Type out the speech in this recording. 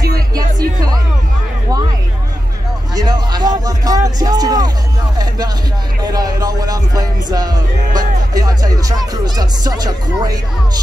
Do it. Yes, you could. Why? You know, I had a lot of confidence yesterday, and it all went out in flames. But you know, I tell you, the track crew has done such a great